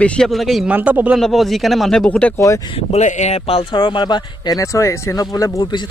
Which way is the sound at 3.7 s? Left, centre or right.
Left.